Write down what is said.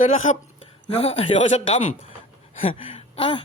ร็จแล้วครับ เดี๋ยวสักกำ อ่ะ